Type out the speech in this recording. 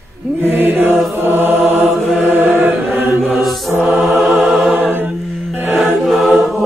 May the Father and the Son and the